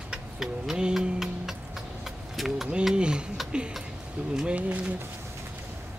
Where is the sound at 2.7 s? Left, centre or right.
Centre.